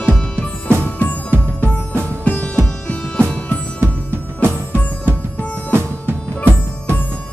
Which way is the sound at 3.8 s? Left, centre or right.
Right.